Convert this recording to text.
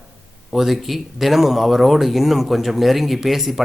ஒதுக்கி தினமும் அவரோடு இன்னும் கொஞ்சம் நெருங்கி பேசி.